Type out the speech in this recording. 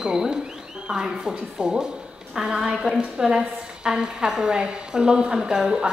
Gaughan. I'm 44 and I got into burlesque and cabaret a long time ago.